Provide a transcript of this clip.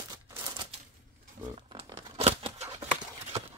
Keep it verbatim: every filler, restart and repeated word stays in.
But